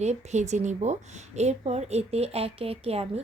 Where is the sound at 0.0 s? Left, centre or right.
Right.